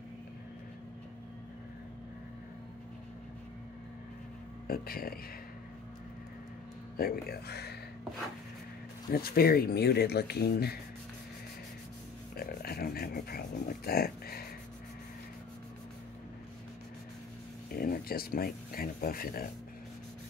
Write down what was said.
Okay. There we go. It's very muted looking, but I don't have a problem with that. And it just might kind of buff it up.